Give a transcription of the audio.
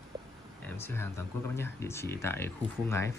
Em ship hàng toàn quốc các bác nhé. Địa chỉ tại khu phố Ngái.